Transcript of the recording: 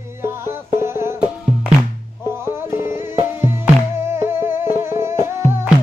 আছে। হৰি।